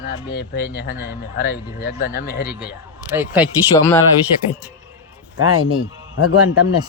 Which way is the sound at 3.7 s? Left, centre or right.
Centre.